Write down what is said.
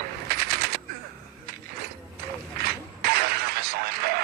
Predator missile inbound.